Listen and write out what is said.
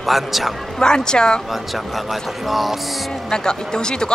ワンチャン。ワンチャン。ワンチャン考えておきます。なんか行ってほしいとこ。